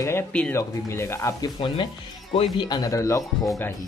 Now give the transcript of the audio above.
या pin lock भी मिलेगा। आपके फ़ोन में कोई भी अनदर लॉक होगा ही।